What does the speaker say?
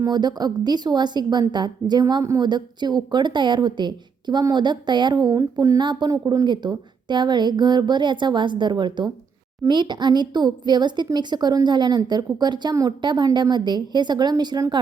मोदक अगदी सुवासिक बनतात. जेव्हा मोदकची उकड तयार होते किंवा मोदक तयार होऊन पुन्हा आपण उकडून घेतो त्यावेळी घरभर याचा वास दरवळतो. मीठ आणि तूप व्यवस्थित मिक्स करून झाल्यानंतर कुकरच्या मोठ्या भांड्यामध्ये हे सगळं मिश्रण काढून.